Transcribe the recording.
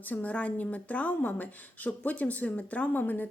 Цими ранніми травмами, щоб потім своїми травмами не